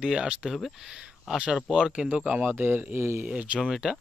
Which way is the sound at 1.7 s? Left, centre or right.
Centre.